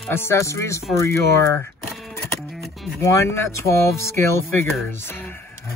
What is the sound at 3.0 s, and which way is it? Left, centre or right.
Speech, left.